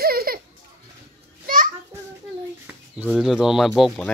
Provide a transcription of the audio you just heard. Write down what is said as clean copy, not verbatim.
যদি তোমার মা বকবো না।